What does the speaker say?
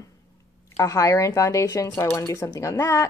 a higher end foundation, so I want to do something on that.